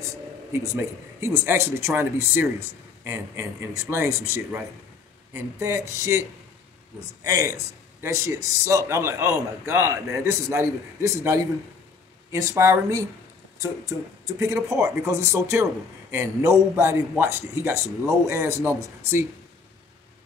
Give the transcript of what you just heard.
He was making. He was actually trying to be serious and explain some shit, right? And that shit was ass. That shit sucked. I'm like, oh my God, man, this is not even inspiring me to pick it apart because it's so terrible. And nobody watched it. He got some low ass numbers. See,